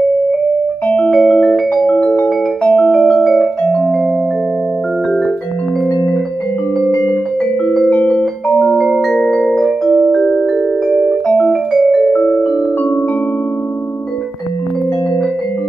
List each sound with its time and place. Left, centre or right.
0.8 s music: centre
7.9 s music: left
8.5 s music: centre
11.2 s music: left
11.7 s music: centre